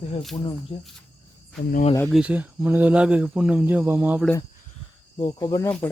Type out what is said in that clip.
પૂનમ છે, તમને એમાં લાગી છે? મને તો લાગે કે પૂનમ છે, પણ આમાં આપણે બહુ ખબર ના પડે.